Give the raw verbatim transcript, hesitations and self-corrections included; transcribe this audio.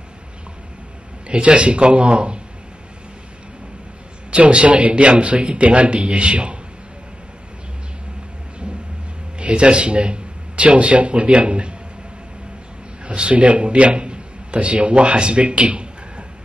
或者是讲吼，众生会染，所以一定爱离的相；或者是呢，众生有染呢，虽然有染，但是我还是欲救。